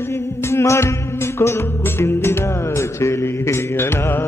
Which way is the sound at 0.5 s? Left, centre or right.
Left.